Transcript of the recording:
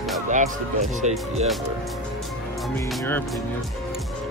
Now that's the best safety ever. I mean, in your opinion.